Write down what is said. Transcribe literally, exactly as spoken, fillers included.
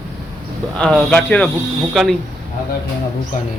આ ગાંઠિયાના ભૂ- ભૂકાની. આ ગાંઠિયાના ભૂકાની.